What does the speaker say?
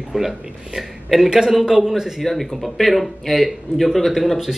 Güey. En mi casa nunca hubo necesidad, mi compa, pero yo creo que tengo una obsesión.